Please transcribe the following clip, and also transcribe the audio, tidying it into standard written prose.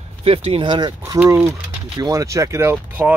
1500 Crew. If you want to check it out,